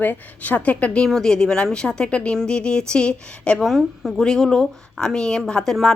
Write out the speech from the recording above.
সাথে একটা ডিমও দিয়ে দিবেন। আমি সাথে একটা ডিম দিয়ে দিয়েছি এবং গুঁড়িগুলো আমি ভাতের মার।